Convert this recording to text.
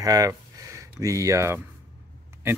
Have the